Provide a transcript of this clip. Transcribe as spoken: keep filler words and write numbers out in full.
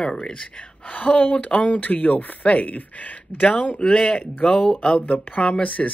Courage. Hold on to your faith. Don't let go of the promises.